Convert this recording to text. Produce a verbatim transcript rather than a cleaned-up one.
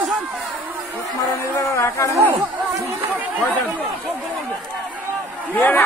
চুতমারানির বেটা।